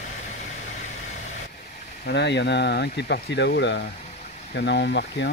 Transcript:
Voilà, il y en a un qui est parti là-haut, là, qui en a embarqué un.